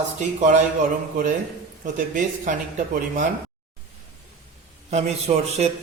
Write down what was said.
ফার্স্টেই কড়াই গরম করে ওতে বেশ খানিকটা পরিমাণ আমি সর্ষের।